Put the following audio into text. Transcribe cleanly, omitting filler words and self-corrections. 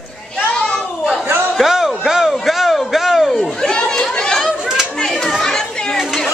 Go! Go, go, go, go!